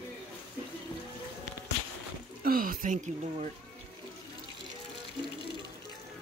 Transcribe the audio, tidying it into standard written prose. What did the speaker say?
Oh, thank you, Lord.